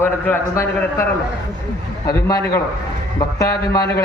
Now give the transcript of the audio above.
ಅಭಿಮಾನಿಗಳು ಇರ್ತಾರಲ್ಲ, ಅಭಿಮಾನಿಗಳು, ಭಕ್ತಾಭಿಮಾನಿಗಳು.